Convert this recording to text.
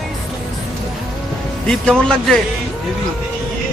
দীপ, কেমন লাগছে?